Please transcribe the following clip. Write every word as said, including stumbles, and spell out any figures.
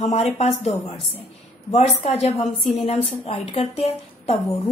हमारे पास दो वर्ड्स हैं। वर्ड्स का जब हम सिनोनिम्स राइट करते हैं तब वो।